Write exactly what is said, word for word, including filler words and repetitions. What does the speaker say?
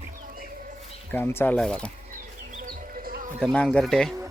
काम चालू आहे बघा. आता नांगरटे आहे.